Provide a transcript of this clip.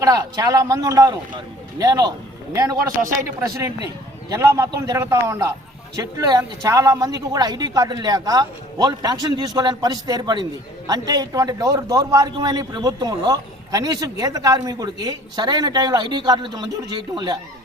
ఇక్కడ చాలా మంది ఉన్నారు. నేను కూడా సొసైటీ ప్రెసిడెంట్ని, జిల్లా మొత్తం తిరుగుతూ ఉండా. చెట్లు చాలా మందికి కూడా ఐడి కార్డులు లేక వాళ్ళు పెన్షన్ తీసుకోలేని పరిస్థితి ఏర్పడింది. అంటే ఇటువంటి దౌర్భాగ్యమైన ప్రభుత్వంలో కనీసం గీత కార్మికుడికి సరైన టైంలో ఐడి కార్డులు మంజూరు చేయటం లే.